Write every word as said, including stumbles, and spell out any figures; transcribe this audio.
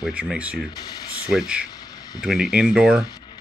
which makes you switch between the indoor.